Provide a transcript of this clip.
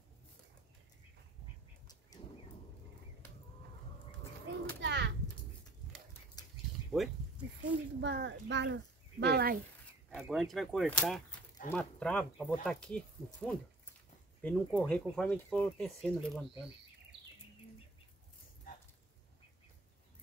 Fundo da... Oi? No fundo do balaio. É. Agora a gente vai cortar uma trava para botar aqui no fundo, para ele não correr conforme a gente for tecendo, levantando.